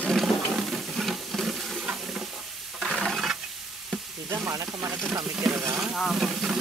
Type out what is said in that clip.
இதை மணக்க மணக்க சமைக்கிறதா? ஆமாம்.